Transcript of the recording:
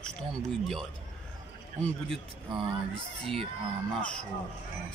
Что он будет делать? Он будет вести нашу